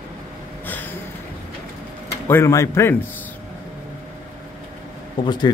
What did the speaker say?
Well, my friends, উপস্থিত।